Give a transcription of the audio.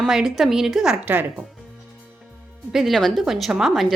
நம்ம எடுத்த மீனுக்கு கரெக்டாக இருக்கும். இப்போ இதில் வந்து கொஞ்சமாக மஞ்சள்.